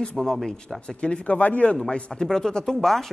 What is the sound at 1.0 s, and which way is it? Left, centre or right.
Speech, left.